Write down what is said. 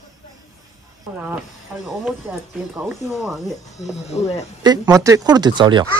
おもちゃっていうか置物あんねん。上。え、待って、コルテッツあるやん。